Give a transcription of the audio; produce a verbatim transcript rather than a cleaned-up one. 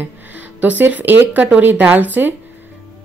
तो सिर्फ एक कटोरी दाल से।